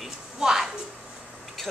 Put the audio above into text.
Why?